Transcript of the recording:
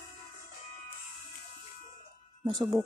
Masubukan.